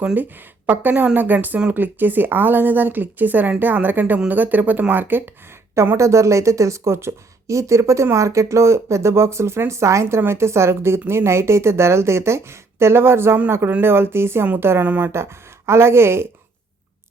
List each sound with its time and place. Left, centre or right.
0.0 s a woman's voice: right
5.7 s a woman's voice: right
15.1 s a woman's voice: right